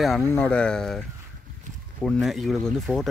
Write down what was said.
அண்ணனோட பொண்ணு, இவளுக்கு வந்து ஃபோட்டோ.